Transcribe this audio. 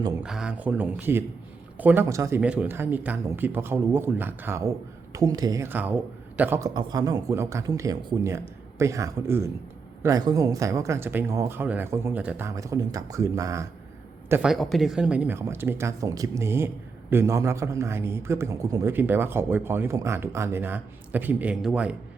หลงทาง คนหลงผิด คนรักของชาวราศีเมถุนท่านมีการหลงผิดเพราะเขารู้ว่าคุณรักเขา ทุ่มเทให้เขา แต่เขากลับเอาความรักของคุณเอาการทุ่มเทของคุณเนี่ยไปหาคนอื่น หลายคนคงสงสัยว่ากำลังจะไปง้อเขาหลายๆคนคงอยากจะตามไปสักคนหนึ่งกลับคืนมา แต่Five of Pentacles นี่หมายความว่าจะมีการส่งคลิปนี้ หรือน้อมรับคำทำนายนี้เพื่อเป็นของคุณผมได้พิมพ์ไปว่าขออวยพรนี่ผมอ่านทุกอันเลยนะ และพิมพ์เองด้วย